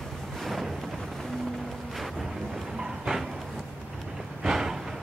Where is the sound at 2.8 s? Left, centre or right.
Centre.